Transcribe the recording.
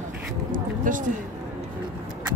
Подожди.